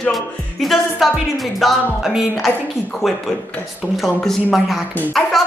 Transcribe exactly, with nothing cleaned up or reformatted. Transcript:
Joe. He doesn't stop eating McDonald's. I mean, I think he quit, but guys, don't tell him because he might hack me. I found